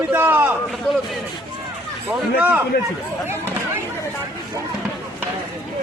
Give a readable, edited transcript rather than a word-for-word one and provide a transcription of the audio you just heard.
তুলেছি।